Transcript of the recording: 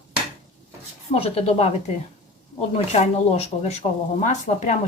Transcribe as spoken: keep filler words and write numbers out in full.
Можете додати одну чайну ложку вершкового масла прямо.